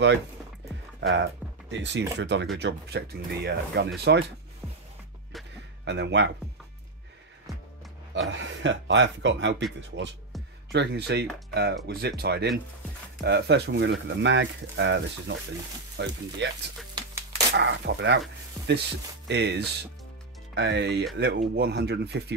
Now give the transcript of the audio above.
Though, it seems to have done a good job of protecting the gun inside. And then, wow, I have forgotten how big this was. So as you can see, was zip tied in. First one, we're going to look at the mag. This has not been opened yet. Pop it out. This is a little 150